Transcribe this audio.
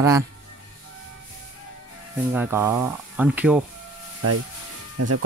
Bên ngoài có Onkyo. Đây, em sẽ.